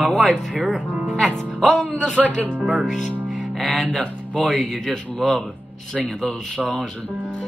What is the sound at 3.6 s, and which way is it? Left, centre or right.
Speech, centre.